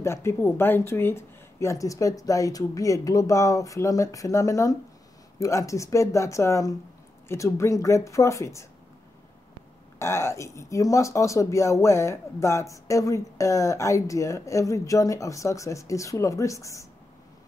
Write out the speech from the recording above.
That people will buy into it. You anticipate that it will be a global phenomenon. You anticipate that it will bring great profit. You must also be aware that every idea, every journey of success is full of risks.